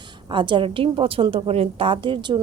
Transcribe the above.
আর যারা ডিম পছন্দ করেন তাদের জন্য।